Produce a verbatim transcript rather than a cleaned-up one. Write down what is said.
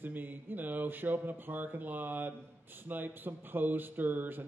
To meet, you know, show up in a parking lot, snipe some posters, and